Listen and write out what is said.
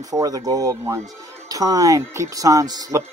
For the gold ones. Time keeps on slipping.